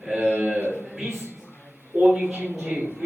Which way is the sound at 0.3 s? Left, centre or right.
Right.